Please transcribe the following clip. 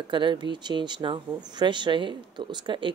Colour भी change ना हो, फ्रेश रहे, तो उसका एक।